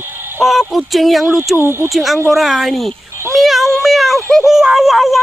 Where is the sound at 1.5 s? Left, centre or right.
Right.